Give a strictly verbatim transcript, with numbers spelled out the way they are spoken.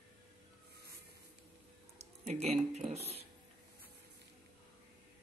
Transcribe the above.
Again press.